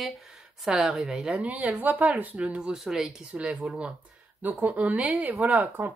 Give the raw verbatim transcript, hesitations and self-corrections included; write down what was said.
Ça la réveille la nuit, elle voit pas le, le nouveau soleil qui se lève au loin. Donc on, on est, voilà, quand